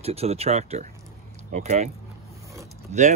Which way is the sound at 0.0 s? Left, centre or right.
Centre.